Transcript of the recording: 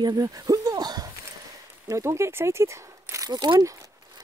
No, don't get excited. We're going.